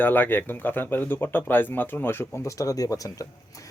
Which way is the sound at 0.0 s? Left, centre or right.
Left.